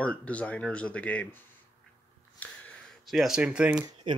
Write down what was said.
art designers of the game. So yeah, same thing in